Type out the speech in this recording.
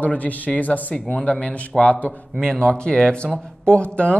De x à segunda menos 4 menor que epsilon. Portanto,